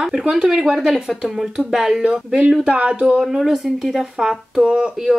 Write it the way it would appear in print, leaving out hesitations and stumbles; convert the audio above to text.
Per quanto mi riguarda l'effetto è molto bello, vellutato, non lo sentite affatto. Io